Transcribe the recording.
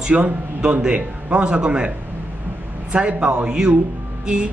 Donde vamos a comer Cai Bao Yu y